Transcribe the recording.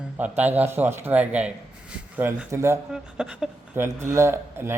10-ാം class first റാങ്കായി. ട്വൽത്തിൽ.